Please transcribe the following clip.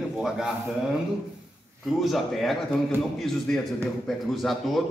Eu vou agarrando, cruzo a perna, então que eu não piso os dedos, eu devo o pé cruzar todo.